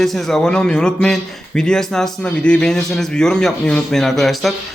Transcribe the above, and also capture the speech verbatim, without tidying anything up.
Değilseniz abone olmayı unutmayın. Video esnasında videoyu beğenirseniz bir yorum yapmayı unutmayın arkadaşlar.